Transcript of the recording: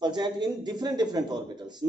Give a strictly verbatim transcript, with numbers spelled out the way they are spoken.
present in different different orbitals.